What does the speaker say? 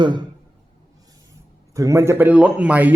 ถึงมันจะเป็นรถใหม่